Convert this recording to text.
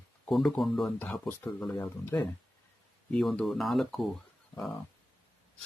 ಕೊಂಡುಕೊಂಡುವಂತಹ ಪುಸ್ತಕಗಳು ಯಾವುದು ಅಂದರೆ ಈ ಒಂದು ನಾಲ್ಕು.